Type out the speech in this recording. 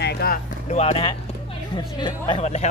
ไงก็ดูเอานะฮะ ไปหมดแล้ว